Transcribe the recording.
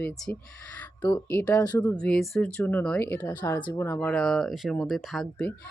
হয়েছি। তো এটা শুধু ভেজের জন্য নয়, এটা সারা জীবন আমার এসের মধ্যে থাকবে।